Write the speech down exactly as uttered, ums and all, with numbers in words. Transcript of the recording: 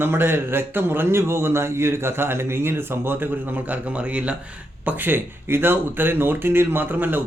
നമ്മുടെ രക്തം ഉറഞ്ഞു പോകുന്ന ഈ ഒരു കഥ അല്ലെങ്കിൽ ഇങ്ങനൊരു സംഭവത്തെക്കുറിച്ച് നമ്മൾക്കാർക്കും അറിയില്ല. പക്ഷേ ഇത് ഉത്തര നോർത്ത് ഇന്ത്യയിൽ മാത്രമല്ല.